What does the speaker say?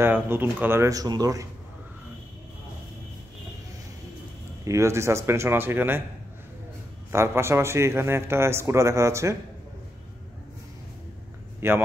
নতুন কালারের সুন্দর ইউএসডি সাসপেনশন আছে এখানে। তার পাশাপাশি এখানে একটা স্কুটার দেখা যাচ্ছে, ইয়ামাহা।